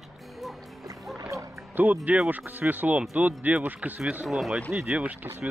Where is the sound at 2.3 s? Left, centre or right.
Right.